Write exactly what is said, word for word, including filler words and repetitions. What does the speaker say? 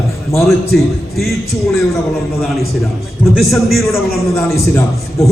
മറിച്ച് തീച്ചൂളയിലൂടെ വളർന്നതാണ് ഇസ്ലാം, പ്രതിസന്ധിയിലൂടെ വളർന്നതാണ് ഇസ്ലാം.